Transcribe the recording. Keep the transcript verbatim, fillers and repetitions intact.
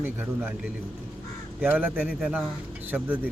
घडून आणलेली होती. त्यावेळेला त्यांनी त्यांना शब्द दिले.